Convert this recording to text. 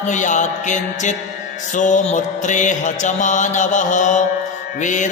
यात् किञ्चित् सोमुत्रेह च मानवः।